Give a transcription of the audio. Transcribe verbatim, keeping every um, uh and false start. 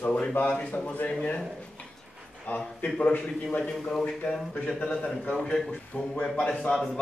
Jsou rybáři samozřejmě. A ty prošli tímhletím kroužkem, protože tenhle ten kroužek už funguje padesát dva.